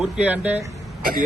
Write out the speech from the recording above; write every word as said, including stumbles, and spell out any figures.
ఊరికే అంటే అది.